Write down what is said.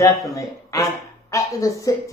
Definitely. And at the city.